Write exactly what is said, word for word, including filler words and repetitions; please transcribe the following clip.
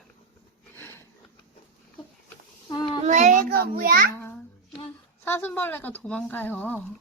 엄마, 이거 뭐야? 사슴벌레가 도망가요.